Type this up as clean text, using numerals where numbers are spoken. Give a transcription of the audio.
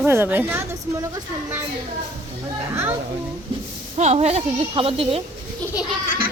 হয়ে যাবে। হ্যাঁ, হয়ে গেছে, তুই খাবার দিবে।